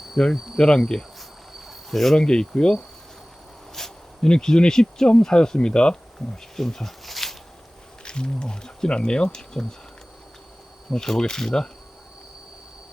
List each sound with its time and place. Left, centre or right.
0.2 s speech: centre
1.9 s speech: centre
2.1 s speech: centre
3.8 s a sound: centre
4.3 s speech: centre
8.0 s speech: left
10.9 s speech: centre